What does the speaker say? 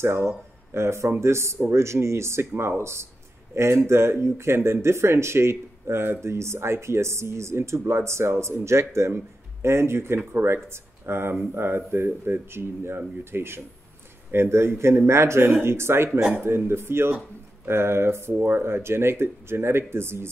Cell from this originally sick mouse. And you can then differentiate these iPSCs into blood cells, inject them, and you can correct the gene mutation. And you can imagine the excitement in the field for genetic disease.